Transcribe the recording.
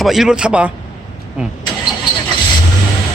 타봐. 일부러 타봐. 응.